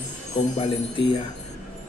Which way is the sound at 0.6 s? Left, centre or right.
Left.